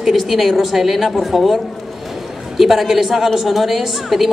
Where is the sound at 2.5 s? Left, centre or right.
Centre.